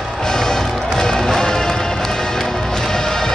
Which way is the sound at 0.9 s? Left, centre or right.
Centre.